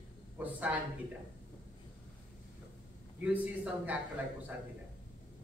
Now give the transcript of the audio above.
Cosine theta. You'll see some factor like cosine theta.